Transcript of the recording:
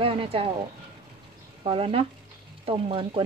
แล้วนะเจ้า ปอแล้วเนาะ ต้มเมินกว่า